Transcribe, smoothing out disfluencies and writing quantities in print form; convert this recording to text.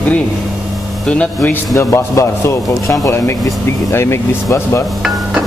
Degree to not waste the bus bar. So for example, I make this bus bar.